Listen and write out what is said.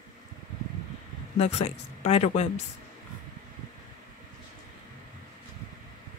Looks like spider webs.